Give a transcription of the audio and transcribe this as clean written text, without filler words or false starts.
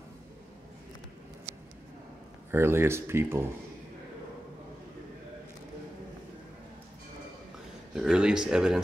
Earliest people. The earliest evidence.